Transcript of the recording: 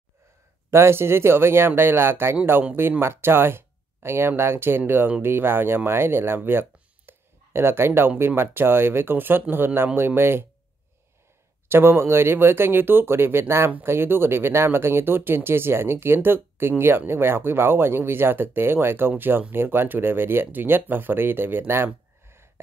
Đây, xin giới thiệu với anh em, đây là cánh đồng pin mặt trời. Anh em đang trên đường đi vào nhà máy để làm việc. Đây là cánh đồng pin mặt trời với công suất hơn 50 m. Chào mừng mọi người đến với kênh YouTube của Điện Việt Nam. Kênh YouTube của Điện Việt Nam là kênh YouTube chuyên chia sẻ những kiến thức, kinh nghiệm, những bài học quý báu và những video thực tế ngoài công trường liên quan chủ đề về điện duy nhất và free tại Việt Nam.